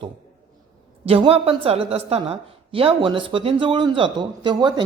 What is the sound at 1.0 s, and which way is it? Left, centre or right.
A woman's voice, right.